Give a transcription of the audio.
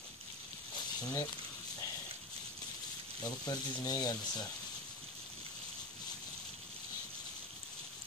Şimdi balıkları dizmeye geldi sıra.